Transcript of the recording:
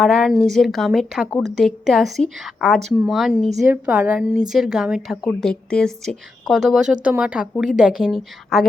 পাড়ার নিজের গ্রামের ঠাকুর দেখতে আসি। আজ মা নিজের পাড়ার নিজের গ্রামের ঠাকুর দেখতে এসছে। কত বছর তো মা ঠাকুরই দেখেনি। আগে।